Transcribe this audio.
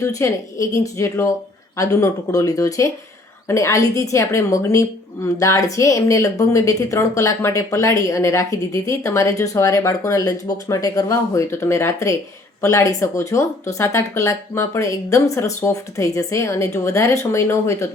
છે ને 1 ઇંચ જેટલો આદુનો ટુકડો લીધો છે અને આ લીધી છે આપણે મગની દાળ છે. એમને લગભગ મેં 2થી 3 કલાક માટે પલાળી અને રાખી દીધી હતી. તમારે જો સવારે બાળકોના લંચ બોક્સ માટે કરવા હોય તો તમે રાત્રે પલાળી શકો છો, તો 7-8 કલાકમાં પણ એકદમ સરસ સોફ્ટ થઈ જશે અને જો વધારે સમય ન હોય તો.